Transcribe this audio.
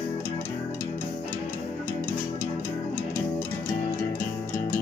(no speech)